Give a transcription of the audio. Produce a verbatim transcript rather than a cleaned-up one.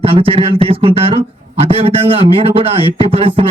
తగు చర్యలు తీసుకుంటారు. అదే విధంగా మీరు కూడా ఎట్టి పరిస్థితుల్లో.